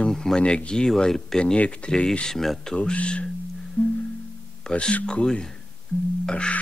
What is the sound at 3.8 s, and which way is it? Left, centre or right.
Music, centre.